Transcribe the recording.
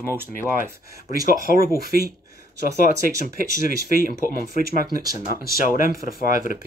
Most of my life, but he's got horrible feet, so I thought I'd take some pictures of his feet and put them on fridge magnets and that and sell them for a fiver a